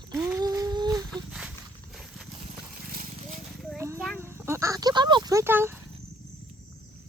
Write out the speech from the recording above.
สวยจัง อ่ะเก็บเอาลูกสวยจัง